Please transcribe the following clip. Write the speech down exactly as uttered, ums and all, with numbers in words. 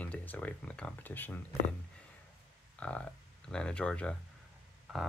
Days away from the competition in uh, Atlanta, Georgia. Um,